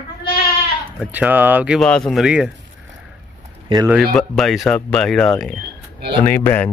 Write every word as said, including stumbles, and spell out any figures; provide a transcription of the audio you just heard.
अच्छा, आपकी बात सुन रही है। ये लो जी, भाई साहब बाहर आ गए हैं। नहीं बहन।